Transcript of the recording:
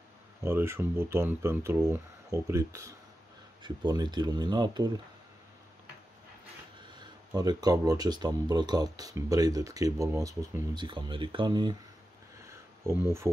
Are și un buton pentru oprit și pornit iluminatul. Are cablul acesta îmbrăcat, braided cable, v-am spus cum zic americanii. O mufă.